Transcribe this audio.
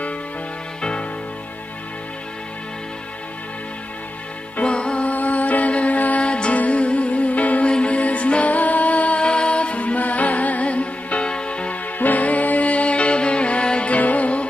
Whatever I do in this life of mine, wherever I go.